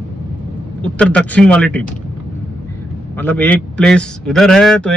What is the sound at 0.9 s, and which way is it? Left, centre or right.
Speech, centre.